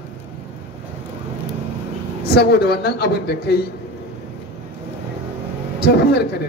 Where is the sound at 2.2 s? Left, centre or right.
Left.